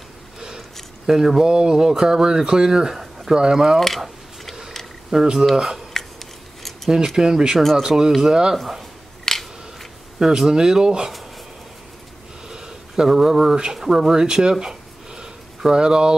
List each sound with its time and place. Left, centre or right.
1.0 s speech: centre
5.1 s speech: centre
5.9 s a sound: centre
7.2 s speech: centre
7.5 s speech: centre
7.8 s speech: centre
8.5 s speech: centre
9.2 s scissors: centre
10.1 s speech: centre
12.4 s a sound: centre
13.7 s speech: centre